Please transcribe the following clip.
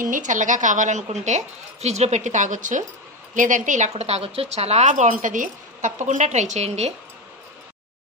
దీన్ని చల్లగా కావాలనుకుంటే ఫ్రిడ్జ్లో పెట్టి తాగొచ్చు, లేదంటే ఇలా కూడా తాగొచ్చు. చాలా బాగుంటుంది, తప్పకుండా ట్రై చేయండి.